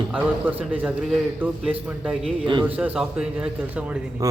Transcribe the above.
60% aggregate placement ಆಗಿ 2 ವರ್ಷ software engineer ಕೆಲಸ ಮಾಡಿದ್ದೀನಿ.